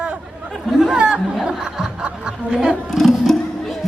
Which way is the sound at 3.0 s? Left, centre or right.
Centre.